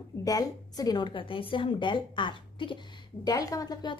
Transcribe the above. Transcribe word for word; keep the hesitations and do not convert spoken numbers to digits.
Del से denote करते हैं, इससे हम डेल are, ठीक है। डेल का मतलब क्या होता है?